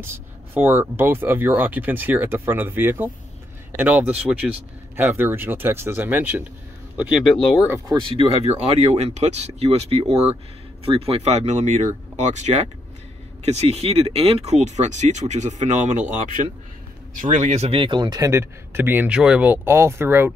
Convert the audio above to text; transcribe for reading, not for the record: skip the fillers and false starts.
For both of your occupants here at the front of the vehicle. And all of the switches have their original text, as I mentioned. Looking a bit lower, of course, you do have your audio inputs, USB or 3.5 millimeter aux jack. You can see heated and cooled front seats, which is a phenomenal option. This really is a vehicle intended to be enjoyable all throughout.